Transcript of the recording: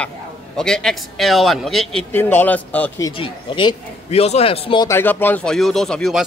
Okay, XL one, okay, $18 a kg. Okay, we also have small tiger prawns for you, those of you who want.